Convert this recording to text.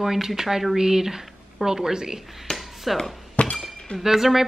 Going to try to read World War Z. So those are my